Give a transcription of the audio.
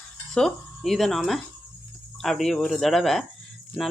So இதை நாம் அப்படியே ஒரு தடவை.